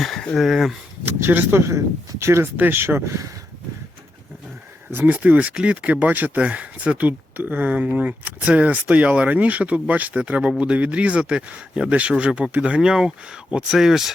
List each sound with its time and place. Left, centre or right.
0.0 s a sound: centre
0.3 s speech: centre
1.0 s speech: right
2.6 s speech: right
4.9 s speech: right; by 14.1 s centre